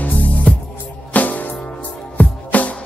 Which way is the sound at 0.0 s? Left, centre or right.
Left.